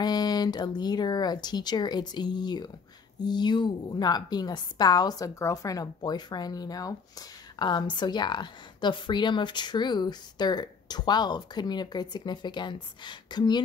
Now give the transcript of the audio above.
A leader, a teacher. It's you. You not being a spouse, a girlfriend, a boyfriend, you know? So yeah, the freedom of truth, they're 12 could mean of great significance.